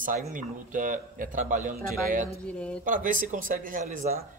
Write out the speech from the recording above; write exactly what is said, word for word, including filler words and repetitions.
Sai um minuto, é, é trabalhando, trabalhando direto, direto, para ver se consegue realizar.